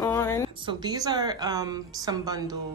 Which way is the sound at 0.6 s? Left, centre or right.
Centre.